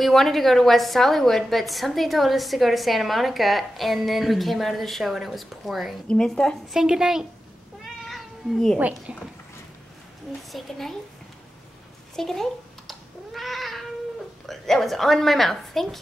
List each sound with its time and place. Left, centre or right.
0.0 s a woman's voice: centre
6.0 s a child's voice: centre
6.7 s a woman's voice: centre
7.8 s cat: centre
8.7 s speech: right
10.5 s a child's voice: centre
12.2 s cat: centre
14.4 s a woman's voice: centre